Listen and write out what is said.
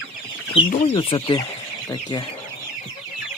Кудою це ти таке?